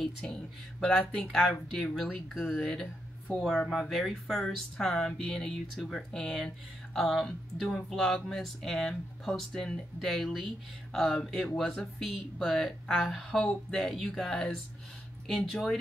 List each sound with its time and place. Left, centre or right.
0.2 s speech: centre